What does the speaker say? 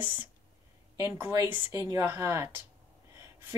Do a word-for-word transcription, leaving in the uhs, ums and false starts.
And grace in your heart.